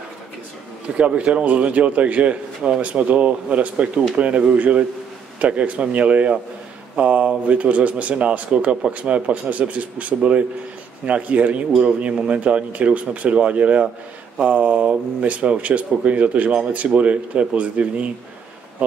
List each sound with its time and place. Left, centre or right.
0.9 s speech: right